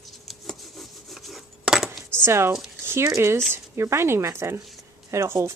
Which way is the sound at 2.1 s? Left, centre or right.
Right.